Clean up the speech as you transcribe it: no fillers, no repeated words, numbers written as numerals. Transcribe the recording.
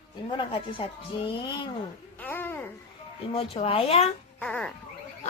이모랑 같이 잤지? 응. 이모 좋아요? 응.